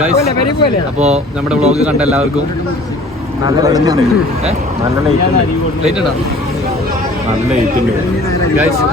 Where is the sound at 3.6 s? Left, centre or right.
Centre.